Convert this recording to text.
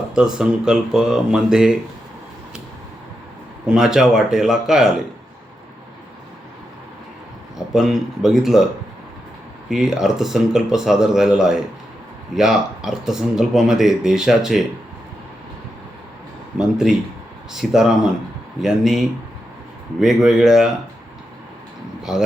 अर्थसंकल्पमध्ये कुणाच्या वाटेला काय आले? आपण बघितलं की अर्थसंकल्प सादर झालेला आहे. या अर्थसंकल्पामध्ये देशाचे मंत्री सीतारामन यांनी वेगवेगळ्या भागात.